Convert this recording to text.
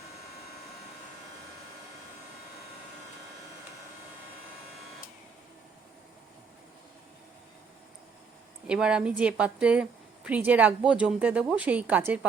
এবার আমি যে পাত্রে ফ্রিজে রাখবো, জমতে দেবো, সেই কাচের।